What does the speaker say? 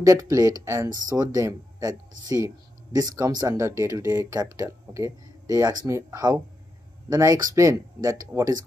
That plate and showed them that, see, this comes under day-to-day capital. Okay, they asked me how. Then I explained that what is.